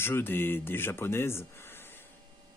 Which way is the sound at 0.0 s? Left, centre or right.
Left.